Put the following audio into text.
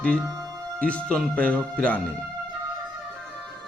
একটি স্তন্যপায়ী প্রাণী।